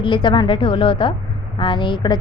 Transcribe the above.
इडलीचं भांडं ठेवलं होतं आणि इकडं.